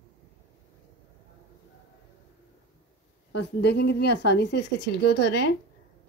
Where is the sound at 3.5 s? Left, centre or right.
Left.